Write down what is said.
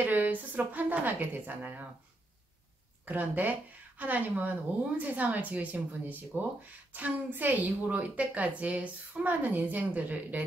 스스로 판단하게 되잖아요. 그런데 하나님은 온 세상을 지으신 분이시고 창세 이후로 이때까지 수많은 인생들에